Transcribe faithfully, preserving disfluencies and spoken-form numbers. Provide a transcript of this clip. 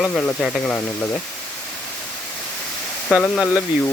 വെള്ളച്ചാട്ടങ്ങളാണുള്ളത്. സ്ഥലം നല്ല വ്യൂ.